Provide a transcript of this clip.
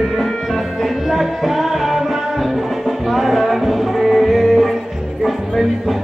Reemplacen la cama a la mujer que está en tu.